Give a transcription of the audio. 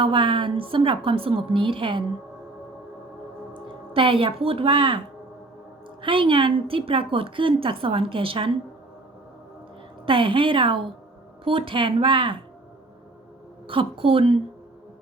วาลสำหรับความสงบนี้แทน แต่อย่าพูดว่า ให้งานที่ปรากฏขึ้นจากสวรรค์แก่ฉัน แต่ให้เราพูดแทนว่า ขอบคุณ